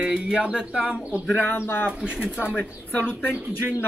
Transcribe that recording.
Jadę tam od rana, poświęcamy caluteńki dzień na